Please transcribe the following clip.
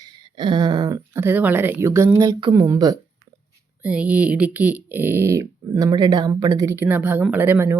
അതായത് വളരെ യുഗങ്ങൾക്ക് മുമ്പ് ഈ ഇടുക്കി ഈ നമ്മുടെ ഡാം പണിതിരിക്കുന്ന ഭാഗം വളരെ.